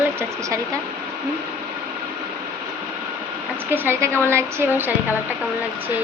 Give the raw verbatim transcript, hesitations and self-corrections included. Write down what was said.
লাগছে আজকে শাড়িটা? হুম, আজকে শাড়িটা কেমন লাগছে এবং শাড়ির কালারটা কেমন লাগছে?